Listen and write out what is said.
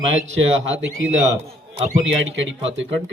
Match हा देखील आपण या ठिकाणी पाहतोय, कारण.